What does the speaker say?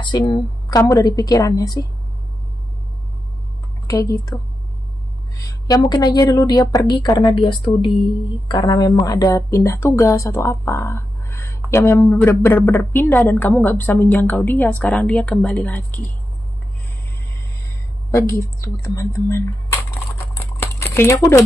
Lepasin kamu dari pikirannya sih. Kayak gitu. Ya mungkin aja dulu dia pergi karena dia studi, karena memang ada pindah tugas atau apa. Ya memang benar-benar pindah dan kamu nggak bisa menjangkau dia. Sekarang dia kembali lagi. Begitu, teman-teman. Kayaknya aku udah.